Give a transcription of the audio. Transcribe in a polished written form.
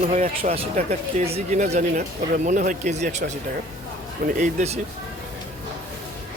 হয় 180 টাকা কেজি কিনা জানি না, তবে মনে হয় কেজি 180 টাকা, মানে এই দেশি।